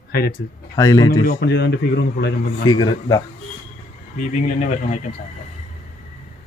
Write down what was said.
Highlights. Highlight. Open ചെയ്തതിന്റെ figure ഒന്ന് ഫുള്ളായിട്ട് നമുക്ക് ഫിഗർ ഇതാ. വീവിംഗിൽ തന്നെ വരുന്ന ഐറ്റംസ് ആണ്.